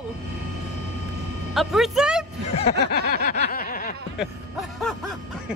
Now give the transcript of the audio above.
Upward side?